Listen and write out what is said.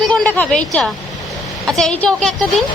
তুমি কোনটা খাবে? এইটা? আচ্ছা এইটা ওকে একটা দিন।